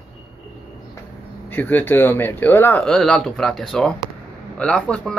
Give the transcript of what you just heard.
Și cât merge. Ăla altul frate său, ăla a fost până.